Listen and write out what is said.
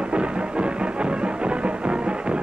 (no speech)